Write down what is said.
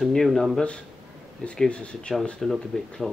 Some new numbers. This gives us a chance to look a bit closer.